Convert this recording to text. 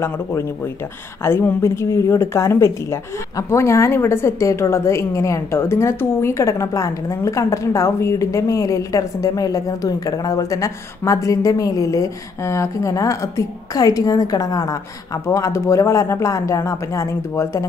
അങ്ങോട്ട് കൊഴിഞ്ഞു പോയിട്ടോ. അതിന് മുമ്പ് എനിക്ക് വീഡിയോ എടുക്കാനും പറ്റിയില്ല. അപ്പോൾ ഞാനിവിടെ സെറ്റ് ചെയ്തിട്ടുള്ളത് ഇങ്ങനെയാണ് കേട്ടോ. ഇതിങ്ങനെ തൂങ്ങിക്കിടക്കണ പ്ലാന്റാണ്. നിങ്ങൾ കണ്ടിട്ടുണ്ടാവും വീടിന്റെ മേലയിൽ, ടെറസിന്റെ മേലിലൊക്കെ ഇങ്ങനെ തൂങ്ങിക്കിടക്കണം. അതുപോലെ തന്നെ മതിലിന്റെ മേലിൽ ഒക്കെ ഇങ്ങനെ തിക്കായിട്ട് ഇങ്ങനെ നിൽക്കണം കാണാം. അപ്പോൾ അതുപോലെ വളരുന്ന പ്ലാന്റാണ്. അപ്പോൾ ഞാൻ ഇതുപോലെ തന്നെ